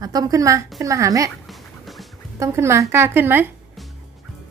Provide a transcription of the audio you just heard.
อ่ะต้มขึ้นมา ขึ้นมาหาแม่ ต้มขึ้นมากล้าขึ้นไหม